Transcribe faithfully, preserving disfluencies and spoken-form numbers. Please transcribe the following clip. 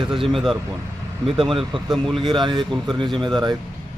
याचा जिम्मेदार कोण? मी तर म्हणेल फक्त मुलगीर आणि कुलकर्णी जिम्मेदार आहेत.